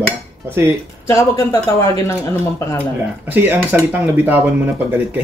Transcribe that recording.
Kasi Tsaka huwag kang tatawagin ng anumang pangalan. Yeah. Kasi ang salitang nabitawan mo na pag galit ka,